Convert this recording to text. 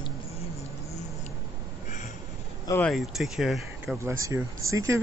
All right, take care. God bless you. See you.